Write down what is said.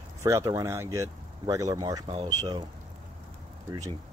Forgot to run out and get regular marshmallows, so we're using